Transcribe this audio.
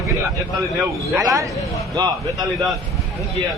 41 90 10 42 10. હું કે?